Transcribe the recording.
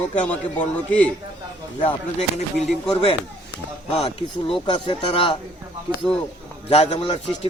লোকে আমাকে বললো কি যে আপনি যে এখানে বিল্ডিং করবেন, হ্যাঁ, কিছু লোক আছে তারা কিছু জায়জামেলার সৃষ্টি।